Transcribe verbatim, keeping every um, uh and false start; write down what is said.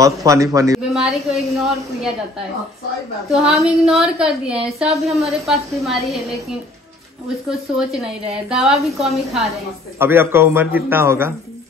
बहुत funny funny. बीमारी को इग्नोर किया जाता है, तो हम इग्नोर कर दिए हैं। सब हमारे पास बीमारी है लेकिन उसको सोच नहीं रहे, दवा भी कम ही खा रहे हैं। अभी आपका उम्र कितना होगा?